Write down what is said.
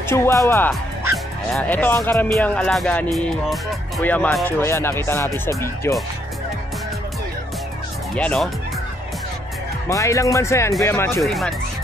Chihuahua. Ayan, ito ang karamihang alaga ni Kuya Macho. Ayan, nakita natin sa video. Yan, oh. Mga ilang months na yan, Kuya Macho? 3 months.